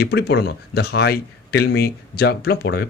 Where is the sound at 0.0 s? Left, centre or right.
Left.